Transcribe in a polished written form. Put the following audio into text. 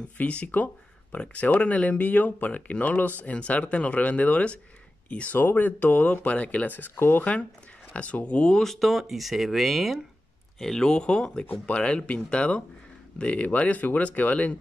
Físico, para que se ahorren el envío, para que no los ensarten los revendedores y sobre todo para que las escojan a su gusto y se den el lujo de comparar el pintado de varias figuras que valen.